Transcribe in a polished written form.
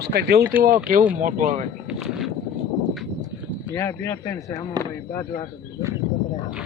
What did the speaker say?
કઈ જેવું તેવું આવે, કેવું મોટું આવે? ત્યાં બે ત્રણ છે આમાં ભાઈ બાજુ હાટુ.